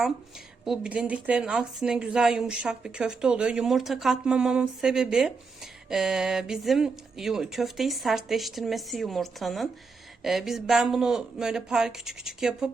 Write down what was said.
Bu bilindiklerin aksine güzel yumuşak bir köfte oluyor. Yumurta katmamamın sebebi bizim köfteyi sertleştirmesi yumurtanın. Ben bunu böyle küçük küçük yapıp.